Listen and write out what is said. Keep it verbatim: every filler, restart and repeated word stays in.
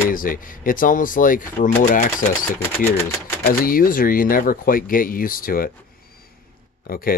It's almost like remote access to computers. As a user, you never quite get used to it. Okay.